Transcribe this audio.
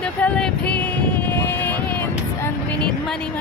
The Philippines! And we need money.